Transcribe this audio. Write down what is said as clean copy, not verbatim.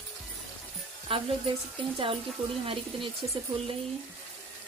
आप लोग देख सकते हैं चावल की पूड़ी हमारी कितनी अच्छे से फूल रही है।